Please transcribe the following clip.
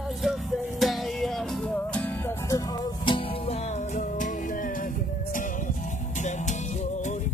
所詮大悪を誘う今の中で。